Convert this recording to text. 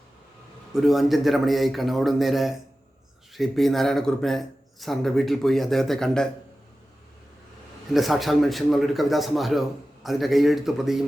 ഒരു 5-5:30 മണിയായി കാണും. അവിടെ നേരെ ശ്രീ പി നാരായണക്കുറുപ്പിനെ സാറിന്റെ വീട്ടിൽ പോയി അദ്ദേഹത്തെ കണ്ട് എന്റെ സാക്ഷാൽ മനുഷ്യൻ എന്നുള്ളൊരു കവിതാ സമാഹാരവും അതിന്റെ കൈയെഴുത്ത് പ്രതിയും.